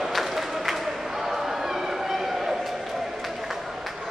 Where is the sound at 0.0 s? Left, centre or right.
Centre.